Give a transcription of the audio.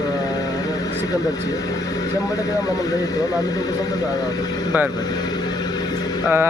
सिकंदरची. 100% आम्हाला म्हणलं येतो आणि आम्ही दोघं संघ जाणार. बरं बरं.